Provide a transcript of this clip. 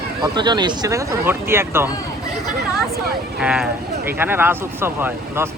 কতজন এসছে দেখেছো, ভর্তি একদম। হ্যাঁ, এখানে রাস উৎসব হয় 10।